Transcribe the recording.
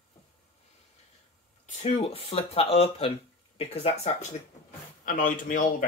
To flip that open, because that's actually annoyed me already.